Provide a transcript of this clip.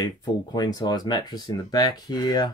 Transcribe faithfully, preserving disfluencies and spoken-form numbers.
A full queen size mattress in the back here.